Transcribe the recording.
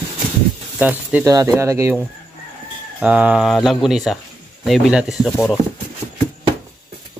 Tapos dito natin ilalagay yung langgonisa na ibili natin sa Sapporo.